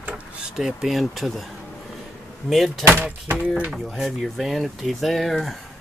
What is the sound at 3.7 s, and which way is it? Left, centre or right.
Speech, centre.